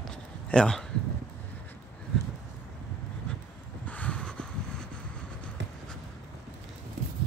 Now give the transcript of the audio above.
Ja.